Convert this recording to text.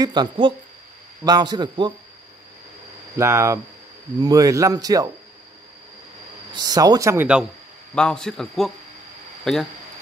Ship toàn quốc, bao ship toàn quốc là 15.600.000 đồng, bao ship toàn quốc các nhé.